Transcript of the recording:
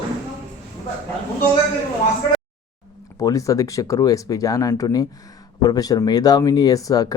Police ಅಧೀಕ್ಷಕರು SP John Antony, professor Medhavini S.